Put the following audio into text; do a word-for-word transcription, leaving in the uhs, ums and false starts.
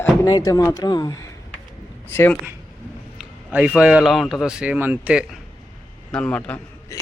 Cabin అయితే మాత్రం same I five ఎలా ఉంటుందో సేమ్ అంతే అనమాట.